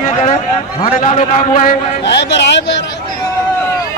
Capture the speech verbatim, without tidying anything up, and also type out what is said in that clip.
करे हाणे लालो काबू आहे।